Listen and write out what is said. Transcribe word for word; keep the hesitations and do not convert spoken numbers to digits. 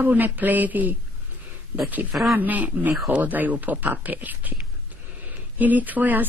Ne plevi, da ti vrane ne hodaju po paperti. Ili tvoja.